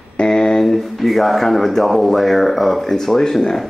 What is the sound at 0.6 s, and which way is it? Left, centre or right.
Speech, centre.